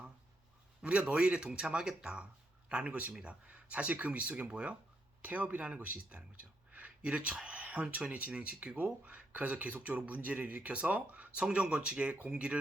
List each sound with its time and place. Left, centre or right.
0.8 s speech: right
5.2 s speech: right